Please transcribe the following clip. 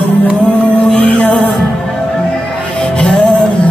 Hallelujah.